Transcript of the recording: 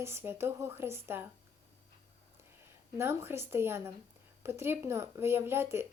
Святого Хреста. Нам, християнам, потрібно виявляти.